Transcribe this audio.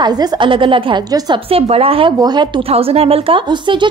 Sizes अलग अलग है। जो सबसे बड़ा है वो है 2000 ml का, उससे जो